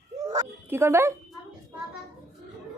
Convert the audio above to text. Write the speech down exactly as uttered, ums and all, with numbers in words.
কি করবে?